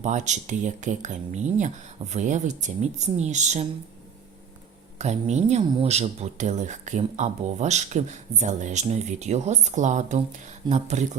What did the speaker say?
Бачити, яке каміння виявиться міцнішим. Каміння може бути легким або важким, залежно від його складу. Наприклад,